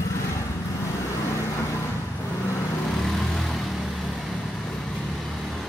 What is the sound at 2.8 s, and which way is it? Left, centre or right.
Vehicle, centre.